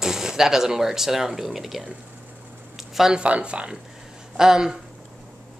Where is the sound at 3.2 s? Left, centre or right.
Right.